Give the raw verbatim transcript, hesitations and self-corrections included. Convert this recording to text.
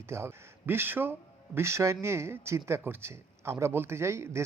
হবে। বিশ্ব বিশ্বায়ন নিয়ে চিন্তা করছে। আমরা বলতে চাই, দেশ।